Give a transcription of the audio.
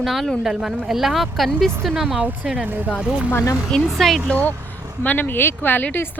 గుణాలు ఉండాలి. మనం ఎలా కనిపిస్తున్నాం అవుట్ సైడ్ అనేది కాదు, మనం ఇన్సైడ్లో మనం ఏ క్వాలిటీస్.